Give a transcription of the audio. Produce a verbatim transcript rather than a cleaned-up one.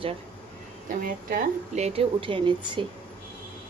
আমি একটা প্লেটে উঠিয়ে নিচ্ছি।